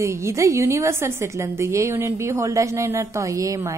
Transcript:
இதை யூனிவர்சல் செட்ல இருந்து A union B whole டேஷ்னா என்ன அர்த்தம்? ஏ.